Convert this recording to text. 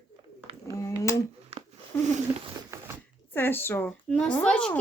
Це що? Носочки.